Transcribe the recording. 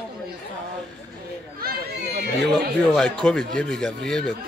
Bio ovaj COVID, jebi ga vrijeme.